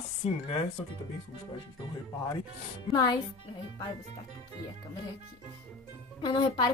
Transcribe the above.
Assim, né? Só que tá bem sujo, tá, gente? Não repare. Mas, não repare, você tá aqui, a câmera é aqui. Mas não repare.